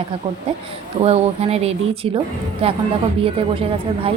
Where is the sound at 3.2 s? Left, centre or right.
Centre.